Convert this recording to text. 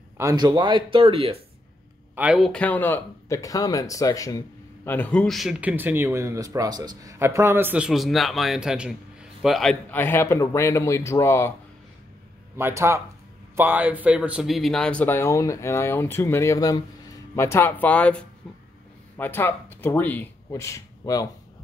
On July 30th, I will count up the comment section on who should continue in this process. I promise this was not my intention, but I happened to randomly draw my top 5 favorite Civivi knives that I own, and I own too many of them. My top 5, my top 3, which, well,